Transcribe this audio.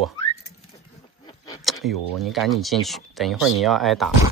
哎呦，你赶紧进去，等一会儿你要挨打。